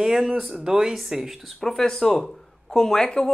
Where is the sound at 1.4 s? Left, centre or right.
Centre.